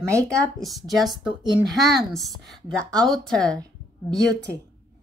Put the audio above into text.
Makeup is just to enhance the outer beauty.